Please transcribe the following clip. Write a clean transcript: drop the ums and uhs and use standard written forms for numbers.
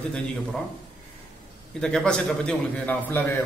தெரிஞ்சுக்க போகிறோம். இந்த கெப்பாசிட்டரை பற்றி உங்களுக்கு நான் ஃபுல்லாகவே.